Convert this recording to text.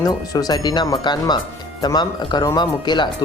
સોસાયટીના મકાનમાં તમામ ઘરોમાં મૂકેલા.